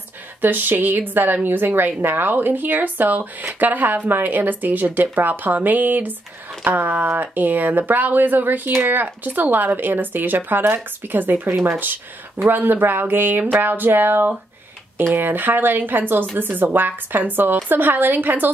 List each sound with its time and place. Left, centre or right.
0.4 s a woman's voice: right